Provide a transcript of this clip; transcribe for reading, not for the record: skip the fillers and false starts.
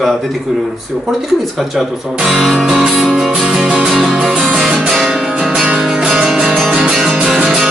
が出てくるんですよ。これ手首使っちゃうと、その。